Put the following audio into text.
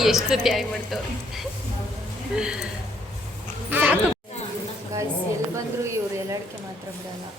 ಎಷ್ಟು ಸತಿ ಆಯ್ ಮಾಡ್ತವ್ರೆ. ಗಾಯ್ಸ್, ಎಲ್ಲಿ ಬಂದರೂ ಇವ್ರು ಎಲ್ಲಡಿಕೆ ಮಾತ್ರ ಬಿಡಲ್ಲ.